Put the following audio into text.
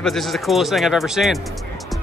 But this is the coolest thing I've ever seen.